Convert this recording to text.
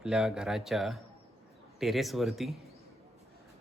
आपल्या घराच्या टेरेसवरती.